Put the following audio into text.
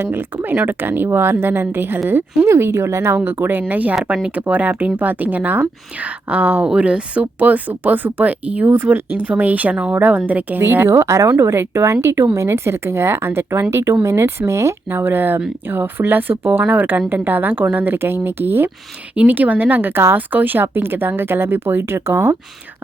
உங்களுக்கும் என்னோட கனிவார்ந்த நன்றிகள். இந்த வீடியோவில் நான் உங்கள் கூட என்ன ஷேர் பண்ணிக்க போகிறேன் அப்படின்னு பார்த்தீங்கன்னா, ஒரு super super super useful இன்ஃபர்மேஷனோட வந்திருக்கேன். வீடியோ அரௌண்ட் ஒரு 22 மினிட்ஸ் இருக்குங்க. அந்த 22 மினிட்ஸுமே நான் ஒரு ஃபுல்லாக சூப்பரான ஒரு கண்டென்ட்டாக தான் கொண்டு வந்திருக்கேன். இன்றைக்கி வந்து நாங்கள் காஸ்கோ ஷாப்பிங்க்கு தாங்க கிளம்பி போயிட்டுருக்கோம்.